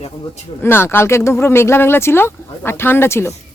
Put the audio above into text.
না, কালকে একদম পুরো মেঘলা মেঘলা ছিল আর ঠান্ডা ছিল।